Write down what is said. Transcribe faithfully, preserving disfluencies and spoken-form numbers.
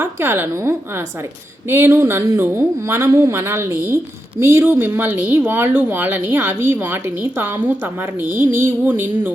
వాక్యాలను సారీ నేను నన్ను, మనము మనల్ని, మీరు మిమ్మల్ని, వాళ్ళు వాళ్ళని, అవి వాటిని, తాము తమర్ని, నీవు నిన్ను.